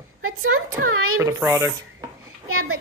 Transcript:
But sometimes. For the product. Yeah, but.